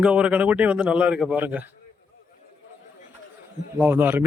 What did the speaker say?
இங்கே ஒரு கண்ணுக்குட்டியும் வந்து நல்லா இருக்கு பாருங்க. நல்லா வந்து அருமையா.